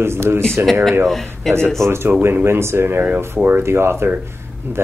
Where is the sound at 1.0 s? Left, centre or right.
Centre.